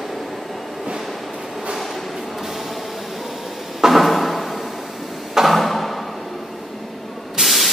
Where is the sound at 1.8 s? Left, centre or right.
Centre.